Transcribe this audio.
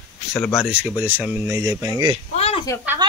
चलो, बारिश की वजह से हम नहीं जा पाएंगे।